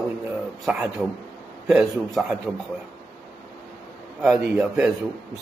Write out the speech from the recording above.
وين بصحتهم، فازوا بصحتهم خويا، هذه فازوا.